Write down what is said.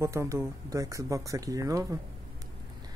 Botão do Xbox aqui de novo.